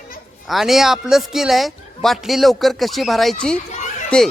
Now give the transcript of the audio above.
आणि आपलं स्किल आहे बाटली लवकर कशी भरायची ते.